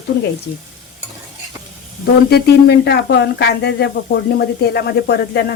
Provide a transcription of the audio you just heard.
परतून घ्यायची. 2 ते 3 मिनटं आपण कांद्याच्या फोडणीमध्ये तेलामध्ये परतल्यानंतर.